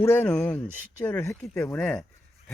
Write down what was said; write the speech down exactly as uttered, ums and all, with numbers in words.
올해는 식재를 했기 때문에.